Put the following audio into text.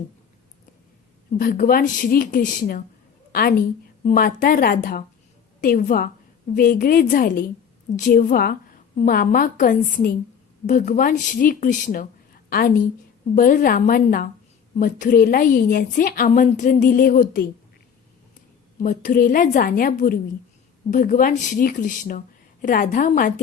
भगवान श्रीकृष्ण आणि माता राधा तेव्हा वेगळे झाले, जेव्हा मामा कंसने भगवान श्रीकृष्ण आणि बलरामांना मथुरेला येण्याचे आमंत्रण दिले होते. मथुरेला जाण्यापूर्वी भगवान श्रीकृष्ण राधा माते.